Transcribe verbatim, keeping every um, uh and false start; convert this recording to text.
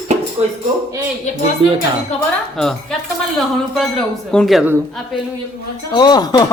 ઇસકો ઇસકો એ એક માણસ એવું કહેતું ખબર હે? હા. કે આ તમારે લહણ ઉપર જ રહું છે. કોણ કહેતું હતું? આ પેલું એક માણસ છે ને. ઓહ.